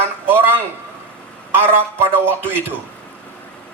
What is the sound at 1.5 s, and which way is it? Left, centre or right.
Speech, right.